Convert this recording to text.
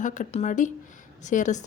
Cut ಮಾಡಿ ಸೇರಿಸ್ತಾ.